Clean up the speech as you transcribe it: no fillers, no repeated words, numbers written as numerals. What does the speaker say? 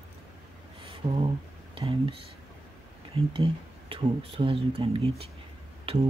4 times 22, so as you can get 2.